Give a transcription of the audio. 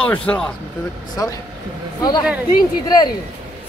صالح. صلاح الدين تيدراري.